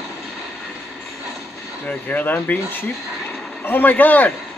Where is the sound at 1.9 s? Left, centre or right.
Left.